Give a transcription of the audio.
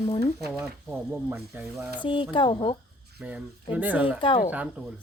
หมุน เพราะว่าพ่อบ่มั่นใจว่า 496 แม่น เป็น อยู่ในนั้นล่ะ 49 สามตัวน่ะ